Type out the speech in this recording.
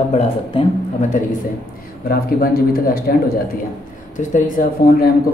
आप बढ़ा सकते हैं अपने तरीके से और आपकी 1 GB तक एक्सटेंड हो जाती है। तो इस तरीके से आप फ़ोन रैम को।